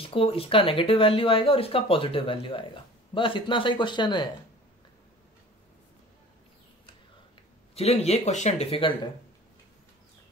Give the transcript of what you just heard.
इसका negative value आएगा और इसका पॉजिटिव वैल्यू आएगा। बस इतना सही क्वेश्चन है। चिल्ड्रन ये क्वेश्चन डिफिकल्ट है।